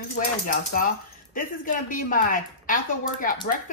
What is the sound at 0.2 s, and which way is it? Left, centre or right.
Speech, left.